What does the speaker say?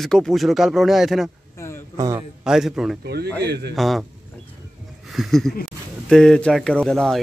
इसको पूछ लो, कल ਪਰੌਣੇ आए थे ना? हाँ, आए थे ਪਰੌਣੇ। हाँ। ते चेक करो, आ।